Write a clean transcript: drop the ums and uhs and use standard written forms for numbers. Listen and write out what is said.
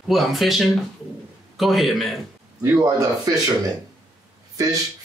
Well, I'm fishing. Go ahead, man. You are the fisherman. Fish.